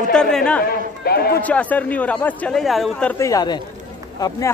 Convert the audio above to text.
उतर रहे ना तो कुछ असर नहीं हो रहा, बस चले जा रहे, उतरते जा रहे हैं अपने।